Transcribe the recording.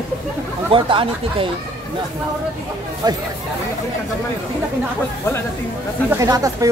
Ang kwarta ani ti kay na, ay. Sige na kinatas. Wala na team. Sige na kinatas pa.